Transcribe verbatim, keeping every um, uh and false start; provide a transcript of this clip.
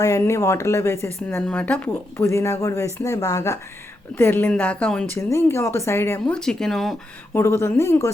అవన్నీ వాటర్లో వేసేసింది అనమాట. పుదీనా కూడా వేసింది. అవి బాగా తెరిలిన దాకా ఉంచింది. ఇంకా ఒక సైడ్ ఏమో చికెను ఉడుకుతుంది, ఇంకో.